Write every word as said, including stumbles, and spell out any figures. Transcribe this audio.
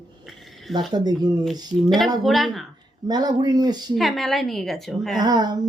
Doctor দেখিয়ে নিয়ে এসেছি। মেলা এটা ঘোরা ঘুরিয়ে- না। মেলা ঘুরিয়ে নিয়ে এসেছি। হ্যাঁ, মেলায় নিয়ে গেছো, হ্যাঁ। হ্যাঁ।